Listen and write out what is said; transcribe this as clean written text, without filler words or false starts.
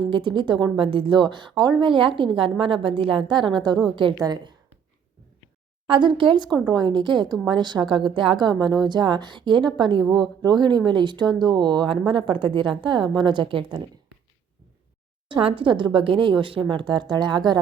ನಿನಗೆ ತಿಂಡಿ ತೊಗೊಂಡು ಬಂದಿದ್ಲು, ಅವಳ ಮೇಲೆ ಯಾಕೆ ನಿನಗೆ ಅನುಮಾನ ಬಂದಿಲ್ಲ ಅಂತ ರಂಗನಾಥ್ ಅವರು ಕೇಳ್ತಾರೆ. ಅದನ್ನು ಕೇಳಿಸ್ಕೊಂಡು ರೋಹಿಣಿಗೆ ತುಂಬಾ ಶಾಕ್ ಆಗುತ್ತೆ. ಆಗ ಮನೋಜ, ಏನಪ್ಪ ನೀವು ರೋಹಿಣಿ ಮೇಲೆ ಇಷ್ಟೊಂದು ಅನುಮಾನ ಪಡ್ತಾಯಿದ್ದೀರಾ ಅಂತ ಮನೋಜ ಕೇಳ್ತಾನೆ. ಶಾಂತಿನೂ ಅದ್ರ ಬಗ್ಗೆನೇ ಯೋಚನೆ ಮಾಡ್ತಾ ಇರ್ತಾಳೆ. ಆಗ.